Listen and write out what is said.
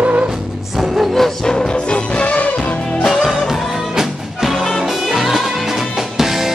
Something you should.